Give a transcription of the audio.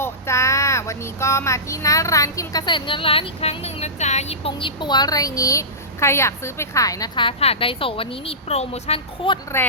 จ้า วันนี้ก็มาที่หน้าร้านคิมเกษตรเงินล้านอีกครั้งหนึ่งนะจ๊ะยี่ปงยี่ปัวอะไรอย่างนี้ ใครอยากซื้อไปขายนะคะถาดไดโซวันนี้มีโปรโมชั่นโคตรแรง